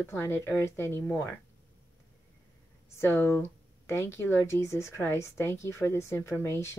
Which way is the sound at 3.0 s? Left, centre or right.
Left.